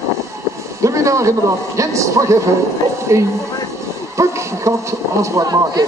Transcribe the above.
De winnaar inderdaad, Jens van Geffen op 1. Puk gaat aanspraak maken.